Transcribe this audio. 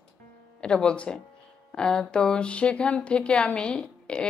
এটা বলছে। তো সেখান থেকে আমি